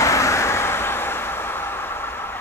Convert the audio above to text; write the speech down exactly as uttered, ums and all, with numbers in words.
(no speech)